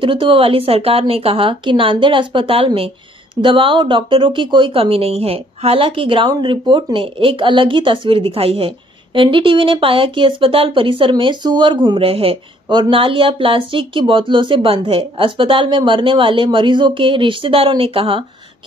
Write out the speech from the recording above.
नेतृत्व वाली सरकार ने कहा कि नांदेड़ अस्पताल में दवाओं और डॉक्टरों की कोई कमी नहीं है। हालांकि ग्राउंड रिपोर्ट ने एक अलग ही तस्वीर दिखाई है। एनडीटीवी ने पाया कि अस्पताल परिसर में सुअर घूम रहे हैं और नालियां प्लास्टिक की बोतलों से बंद है। अस्पताल में मरने वाले मरीजों के रिश्तेदारों ने कहा।